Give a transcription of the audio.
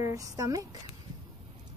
Stomach.